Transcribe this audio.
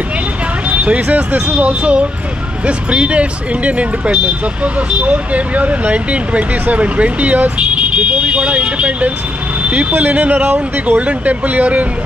So he says this is also, this predates Indian independence. Of course, the store came here in 1927, 20 years before we got our independence. People in and around the Golden Temple here in